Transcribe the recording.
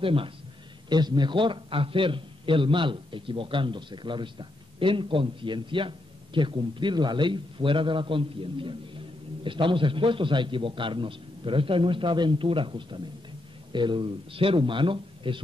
Demás. Es mejor hacer el mal, equivocándose, claro está, en conciencia, que cumplir la ley fuera de la conciencia. Estamos expuestos a equivocarnos, pero esta es nuestra aventura justamente. El ser humano es